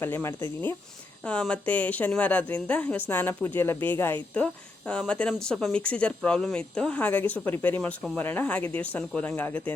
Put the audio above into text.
ಪಲ್ಯ ಮಾಡ್ತಾಯಿದ್ದೀನಿ. ಮತ್ತು ಶನಿವಾರ ಆದ್ದರಿಂದ ಇವತ್ತು ಸ್ನಾನ ಪೂಜೆ ಎಲ್ಲ ಬೇಗ ಆಯಿತು. ಮತ್ತು ನಮ್ಮದು ಸ್ವಲ್ಪ mixie jar problem ಇತ್ತು, ಹಾಗಾಗಿ ಸ್ವಲ್ಪ ರಿಪೇರಿ ಮಾಡಿಸ್ಕೊಂಬರೋಣ, ಹಾಗೆ ದೇವಸ್ಥಾನಕ್ಕೆ ಹೋದಂಗೆ ಆಗುತ್ತೆ.